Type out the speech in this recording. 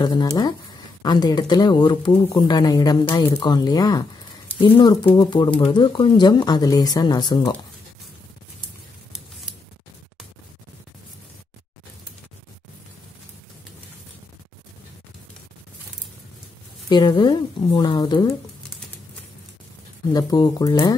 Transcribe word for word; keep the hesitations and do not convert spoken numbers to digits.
அதனால அந்த இடத்துல ஒரு பூவுக்குண்டான இடம் தான் இருக்கும் இல்லையா? இன்னொரு பூவை போடும்பொழுது கொஞ்சம் அது லேசாக நசுங்கும். பிறகு மூணாவது அந்த பூவுக்குள்ள.